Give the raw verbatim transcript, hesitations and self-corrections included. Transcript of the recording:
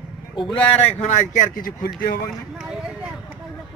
ওগুলো আর এখন আজকে আর কিছু খুলতে হবে না।